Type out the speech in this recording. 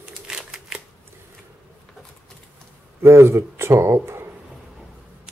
There's the top.